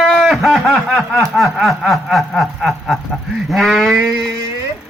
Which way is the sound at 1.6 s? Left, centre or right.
Centre.